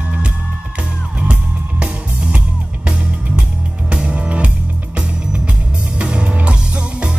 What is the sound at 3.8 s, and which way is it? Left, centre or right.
Music, right.